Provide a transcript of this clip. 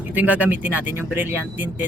Ito yung gagamitin natin, yung Brilliant Tinted.